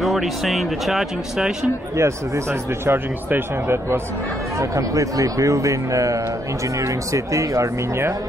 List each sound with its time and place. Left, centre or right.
0.0 s speech: centre
2.0 s speech: right
4.6 s speech: right